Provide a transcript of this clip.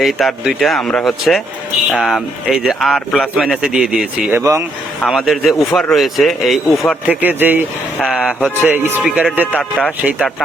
এই তার দুইটা আমরা হচ্ছে এই যে আর প্লাস মাইনাসে দিয়ে দিয়েছি এবং আমাদের যে উফার রয়েছে, এই উফার থেকে যেই হচ্ছে স্পিকারের যে তারটা, সেই তারটা।